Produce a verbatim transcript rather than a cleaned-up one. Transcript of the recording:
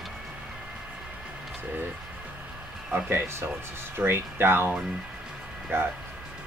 That's it. Okay, so it's a straight down. Got.